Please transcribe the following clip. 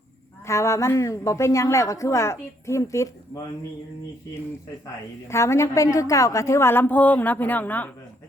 ถ้าว่ามันบ่เป็นหยังแล้วก็คือว่าพิมพ์ติด มันมีฟิล์มใสๆ ถ้ามันยังเป็นคือเก่าก็ถือว่าลำโพงเนาะพี่น้องเนาะ เบิ่ง